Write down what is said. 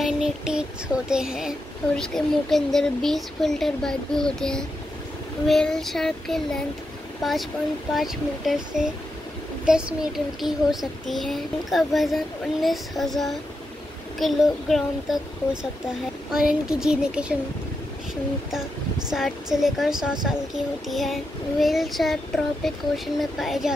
Tiny teeths होते हैं और उसके मुंह के अंदर 20 फिल्टर बाइट भी होते हैं। व्हेल शार्क की लेंथ 5.5 मीटर से 10 मीटर की हो सकती है। इनका वज़न 19,000 किलोग्राम तक हो सकता है और इनकी जीने की क्षमता 60 से लेकर 100 साल की होती है। Whale shark tropic ocean में पाए जाते।